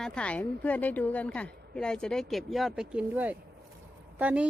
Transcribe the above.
ถ่ายให้เพื่อนได้ดูกันค่ะพี่ไรจะได้เก็บยอดไปกินด้วย ตอนนี้